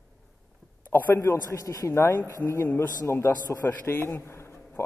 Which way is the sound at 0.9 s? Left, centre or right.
Left.